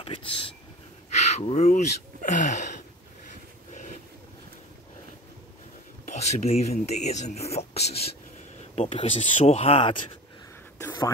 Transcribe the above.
Rabbits, shrews, possibly even deers and foxes. But because it's so hard to find.